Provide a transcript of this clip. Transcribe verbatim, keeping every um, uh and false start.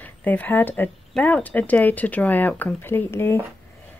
They've had about a day to dry out completely.